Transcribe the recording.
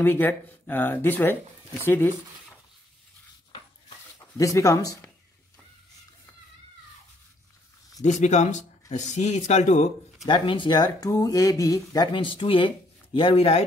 We get this way. See this. This becomes C is equal to, that means here 2ab, that means 2a. Here we write.